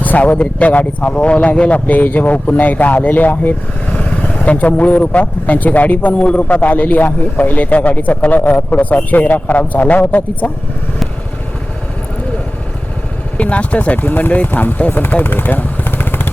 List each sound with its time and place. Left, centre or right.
0.0 s a man's voice: left
13.3 s a man's voice: left